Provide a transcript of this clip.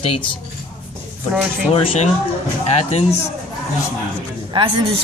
States flourishing. Athens. Athens is.